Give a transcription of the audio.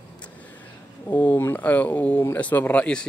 ومن الأسباب الرئيسية.